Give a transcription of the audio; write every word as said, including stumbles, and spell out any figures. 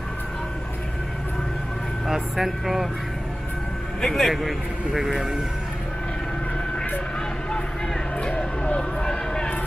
Uh, Central Gregory, Gregory Avenue.